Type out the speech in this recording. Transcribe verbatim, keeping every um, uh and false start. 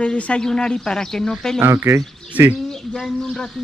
De desayunar y para que no peleen. Ah, ok. Sí. Y ya en un ratito.